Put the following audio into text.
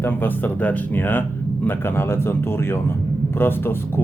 Witam Was serdecznie na kanale Centurion. Prosto z